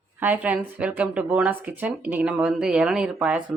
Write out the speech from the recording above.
Hi friends, welcome to Bhuvanas kitchen. இன்றைக்கி நம்ம வந்து இளநீர் பாயசம்.